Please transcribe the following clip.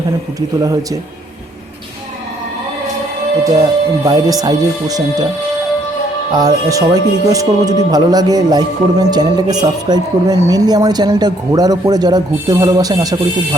এখানে ফুটিয়ে তোলা হয়েছে। এটা বাইরের সাইডের পোর্শনটা। আর সবাইকে রিকোয়েস্ট করবো, যদি ভালো লাগে লাইক করবেন, চ্যানেলটাকে সাবস্ক্রাইব করবেন। মেনলি আমার চ্যানেলটা ঘোরার ওপরে, যারা ঘুরতে ভালোবাসেন আশা করি খুব ভালো।